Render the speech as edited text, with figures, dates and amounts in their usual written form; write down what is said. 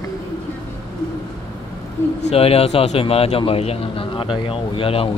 1264 408 9 7 2 1 5 1 2 5。